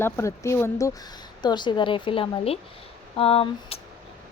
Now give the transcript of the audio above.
ಪ್ರತಿಯೊಂದು ತೋರಿಸಿದ್ದಾರೆ ಫಿಲಮಲ್ಲಿ.